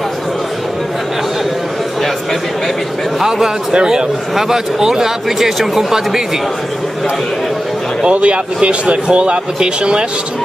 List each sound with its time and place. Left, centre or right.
3.2 s a man's voice: centre
8.0 s speech: right